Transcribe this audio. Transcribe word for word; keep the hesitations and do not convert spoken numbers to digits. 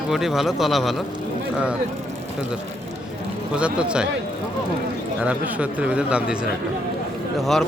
Body ভালো, তলা ভালো, আহ, সুন্দর। পঁচাত্তর চাই, আর আপনি সত্তরের ভিতরে দাম দিয়েছেন একটা। হওয়ার।